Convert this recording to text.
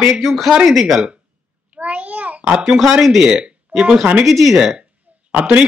ये क्यों खा रही थी कल? आप क्यों खा रही थी ये? ये कोई खाने की चीज है? आप तो नहीं।